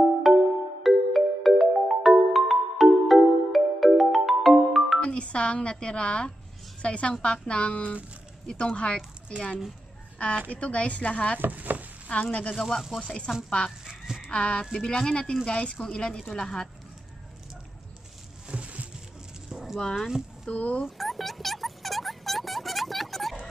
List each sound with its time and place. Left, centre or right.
0.3 s music: centre
5.0 s speech: left
8.5 s speech: left
10.1 s a woman's voice: left
11.3 s stir: right
12.1 s speech: left
12.5 s speech: centre
13.0 s speech: centre
13.7 s goose: centre
14.3 s speech: left
18.5 s a sound: right
19.5 s a sound: centre
20.5 s speech: left
20.8 s a sound: centre